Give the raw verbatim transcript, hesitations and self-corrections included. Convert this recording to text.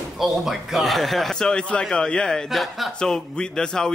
Oh my god. So it's like a yeah. That, so we that's how.